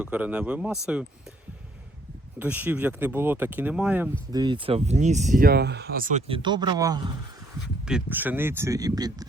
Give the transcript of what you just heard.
Кореневою масою. Дощів як не було, так і немає. Дивіться, вніс я азотні добрива під пшеницю і під